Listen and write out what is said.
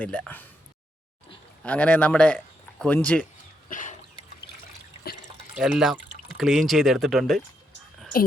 ഇല്ല. അങ്ങനെ നമ്മുടെ കൊഞ്ച് എല്ലാം ക്ലീൻ ചെയ്തെടുത്തിട്ടുണ്ട്.